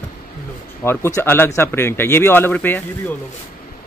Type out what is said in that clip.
और कुछ अलग सा प्रिंट है, ये भी ऑल ओवर पे है, ये भी ऑल ओवर।